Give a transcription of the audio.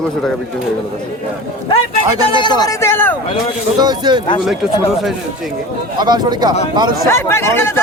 1600 টাকা বিক্রি হয়ে গেল দর্শক। কত হয়েছে? এগুলো একটু ছোট সাইজের চিংড়ি। 1200 টাকা, 1200।